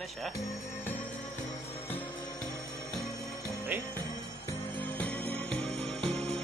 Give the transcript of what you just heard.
Na siya. Okay.